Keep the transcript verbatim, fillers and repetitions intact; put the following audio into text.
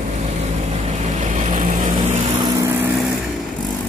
(no speech)